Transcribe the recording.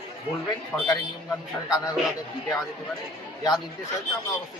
বলবেন, সরকারি নিয়ম অনুসারে কানাগোড়াদের কি দেওয়া যেতে পারে, যা নির্দেশ আসবে আমরা অবশ্যই।